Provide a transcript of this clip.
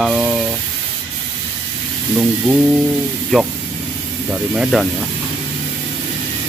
Nunggu jok dari Medan ya.